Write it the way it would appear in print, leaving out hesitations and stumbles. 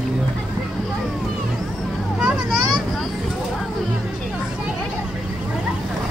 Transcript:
Come on then.